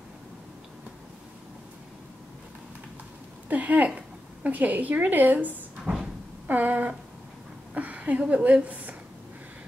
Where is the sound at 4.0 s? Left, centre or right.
Right.